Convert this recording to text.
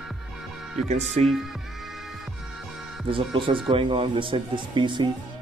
You can see there's a process going on. Reset this PC.